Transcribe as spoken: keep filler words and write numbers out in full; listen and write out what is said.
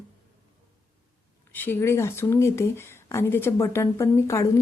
शेगडी घासून घेते आणि त्याचे बटन पण मी काढून.